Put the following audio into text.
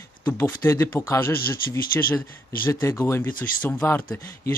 To bo wtedy pokażesz rzeczywiście, że te gołębie coś są warte.